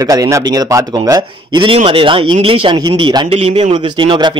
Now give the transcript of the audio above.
அது என்ன அப்படிங்கிறத பார்த்துக்கோங்க. இதுலயும் அதே தான், இங்கிலீஷ் அண்ட் ஹிந்தி ரெண்டுலையுமே உங்களுக்கு ஸ்டெனோகிராஃபி.